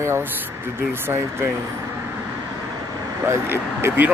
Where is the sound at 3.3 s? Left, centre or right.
Right.